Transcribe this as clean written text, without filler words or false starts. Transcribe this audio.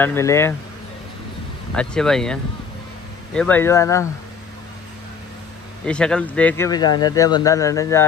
मिले हैं, अच्छे भाई हैं। ये भाई जो है ना, ये शक्ल देख के पहचान जाते हैं बंदा लंदन जा।